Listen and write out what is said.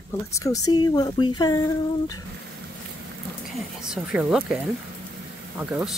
But let's go see what we found. Okay, so if you're looking, I'll go